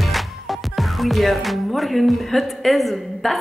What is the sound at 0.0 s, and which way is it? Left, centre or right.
Music, centre.